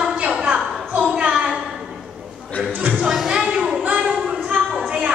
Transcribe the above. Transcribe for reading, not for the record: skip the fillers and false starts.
เกี่ยวกับโครงการ ชุมชนน่าอยู่เมื่อรู้คุณค่าของขยะ